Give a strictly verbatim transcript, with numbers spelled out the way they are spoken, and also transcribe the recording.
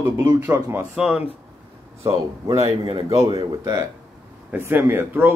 The blue truck's my son's, so we're not even gonna go there with that. They sent me a throw.